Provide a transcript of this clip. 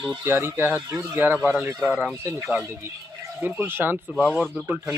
दूध तैयारी का है, दूध 11-12 लीटर आराम से निकाल देगी। बिल्कुल शांत स्वभाव और बिल्कुल ठंडी।